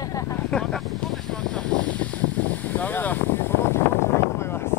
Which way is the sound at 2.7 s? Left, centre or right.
Left.